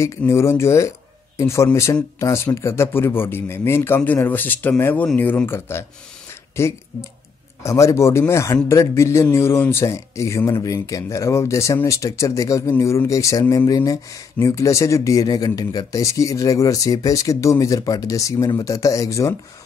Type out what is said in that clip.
Neuron जो है information transmit करता है पूरी बॉडी में। मेन काम जो नर्वस सिस्टम है वो न्यूरॉन करता है। ठीक, हमारी बॉडी में 100 बिलियन न्यूरॉन्स हैं एक ह्यूमन ब्रेन के अंदर। अब जैसे हमने स्ट्रक्चर देखा उसमें न्यूरॉन का एक सेल मेम्ब्रेन है, न्यूक्लियस है जो डीएनए कंटेन करता है। इसकी इरेगुलर शेप है, इसके दो मेजर पार्ट है, जैसे कि मैंने बताया था एक्सॉन।